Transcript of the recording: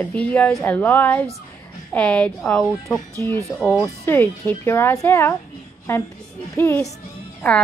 Videos and lives, and I will talk to you all soon. Keep your eyes out, and peace.